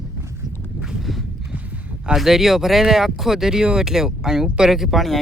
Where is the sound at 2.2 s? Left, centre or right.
Centre.